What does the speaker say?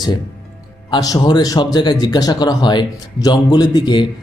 আর শহরের সব জায়গায় জিজ্ঞাসা করা হয় জঙ্গলের দিকে।